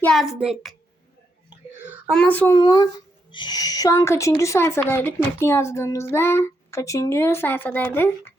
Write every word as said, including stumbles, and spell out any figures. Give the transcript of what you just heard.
Yazdık. Ama sonra şu an kaçıncı sayfadaydık metni yazdığımızda? Kaçıncı sayfadaydık?